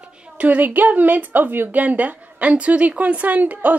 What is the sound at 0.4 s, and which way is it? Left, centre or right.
A woman's voice, right.